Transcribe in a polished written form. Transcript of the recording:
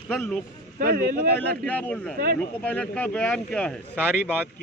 Sir, loco pilot क्या बोल रहा है? लोको पायलट का बयान क्या है? सारी बात।